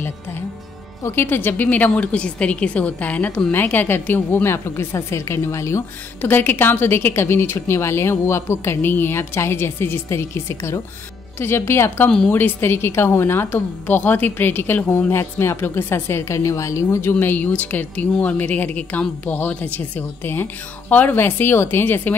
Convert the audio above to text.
लगता है। ओके, तो जब भी मेरा मूड कुछ इस तरीके से होता है ना, तो मैं क्या करती हूँ वो मैं आप लोग के साथ शेयर करने वाली हूँ। तो घर के काम तो देखिए कभी नहीं छूटने वाले हैं, वो आपको करने ही है, आप चाहे जैसे जिस तरीके से करो। तो जब भी आपका मूड इस तरीके का होना तो बहुत ही practical home hacks मैं आप लोग के साथ शेयर करने वाली हूँ, जो मैं यूज करती हूँ और मेरे घर के काम बहुत अच्छे से होते हैं और वैसे ही होते हैं जैसे मैं।